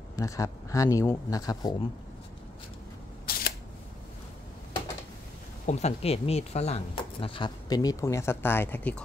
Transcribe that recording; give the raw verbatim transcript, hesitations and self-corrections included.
นะครับ ห้า นิ้วนะครับผม ผมสังเกตมีดฝรั่งนะครับ เป็นมีดพวกนี้สไตล์ tactical.